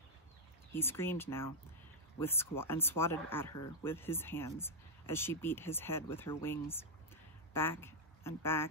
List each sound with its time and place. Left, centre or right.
0.7 s speech: centre